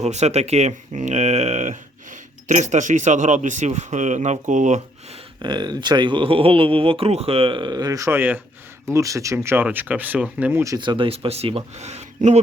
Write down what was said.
Все-таки 360 градусів навколо чай, голову вокруг рішає лучше, ніж чарочка. Все, не мучиться, да й спасибо. Ну, в